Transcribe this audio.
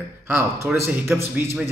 हाँ, थोड़े से हिकअप्स बीच में।